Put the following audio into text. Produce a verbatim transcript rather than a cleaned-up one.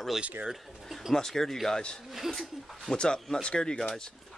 Really scared. I'm not scared of you guys. What's up? I'm not scared of you guys.